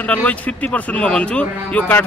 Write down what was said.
Wise 50% म भन्छु यो card.